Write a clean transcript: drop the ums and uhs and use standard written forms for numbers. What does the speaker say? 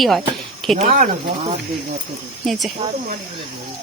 হয় খেতে। এই যে।